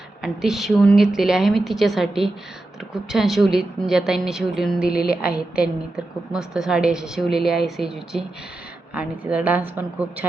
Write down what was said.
आणि ती शिवून घेतलेली आहे मी तिच्यासाठी. तर खूप छान शिवली, ज्या ताईंनी शिवून दिलेली आहे त्यांनी. तर खूप मस्त साडी अशी शिवलेली आहे सेजूची आणि तिचा डान्स पण खूप छान.